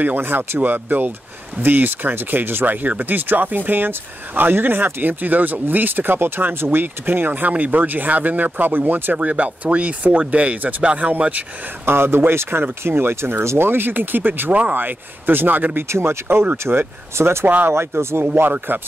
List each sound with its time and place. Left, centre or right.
0.0 s speech: right
9.1 s speech: right
11.8 s speech: right
14.5 s speech: right
14.8 s speech: right
15.9 s speech: right
17.5 s speech: right
17.7 s speech: right
18.7 s speech: right